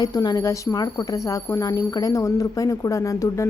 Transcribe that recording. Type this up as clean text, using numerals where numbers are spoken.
ಆಯಿತು, ನನಗೆ ಅಷ್ಟು ಮಾಡಿಕೊಟ್ರೆ ಸಾಕು, ನಾನು ನಿಮ್ಮ ಕಡೆಯಿಂದ 1 ರೂಪಾಯಿನೂ ಕೂಡ ನಾನು ದುಡ್ಡನ್ನು.